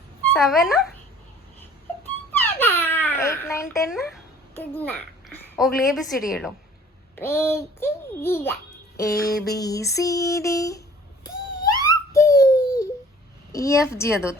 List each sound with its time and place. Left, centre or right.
0.3 s speech: centre
2.3 s babbling: centre
4.5 s a child's voice: centre
9.2 s a sound: left
9.6 s a child's voice: centre
10.0 s a sound: centre
13.5 s a child's voice: centre